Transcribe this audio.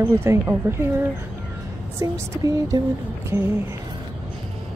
Everything over here seems to be doing okay.